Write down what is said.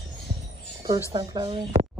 First time flowering.